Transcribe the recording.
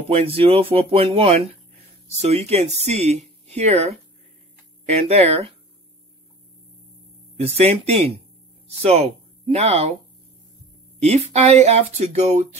4.0, 4.1. So you can see here and there the same thing. So now if I have to go